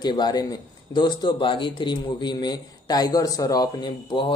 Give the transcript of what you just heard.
के बारे में। दोस्तों, बागी 3 मूवी में टाइगर श्रॉफ ने बहुत।